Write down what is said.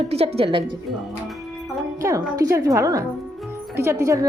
Teacher teacher লাগছে কেন? Teacher কি ভালো না? Teacher teacher.